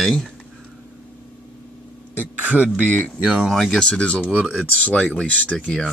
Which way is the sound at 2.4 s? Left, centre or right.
Right.